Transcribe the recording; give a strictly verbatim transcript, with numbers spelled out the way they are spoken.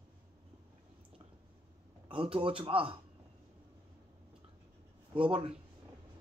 Hanta oo jimco ah, laba nin.